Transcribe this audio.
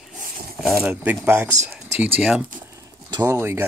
Got a big box TTM. Totally got.